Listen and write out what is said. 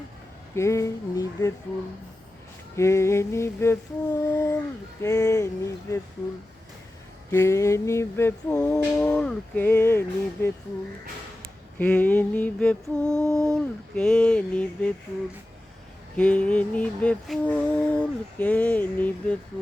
কে নিবে ফুল, কে নিবে ফুল, কে নিবে ফুল, কে নিবে ফুল, কে নিবে ফুল, কে নিবে ফুল, কে নিবে ফুল, কে নিবে ফুল, কে নিবে ফুল?